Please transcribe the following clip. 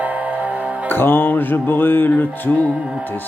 Quand je brûle tout.